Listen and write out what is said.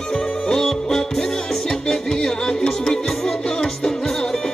Ο πατέρας η παιδεία του σπίτι μου το στολάρ'.